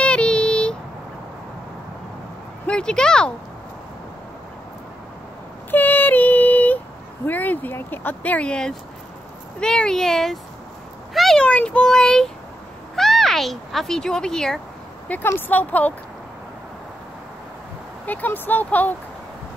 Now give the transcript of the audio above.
Kitty! Where'd you go? Kitty! Where is he? I can't. Oh, there he is. There he is. Hi, Orange Boy. Hi. I'll feed you over here. Here comes Slowpoke. Here comes Slowpoke.